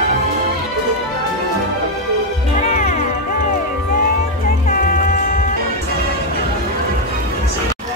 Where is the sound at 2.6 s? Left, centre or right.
Left.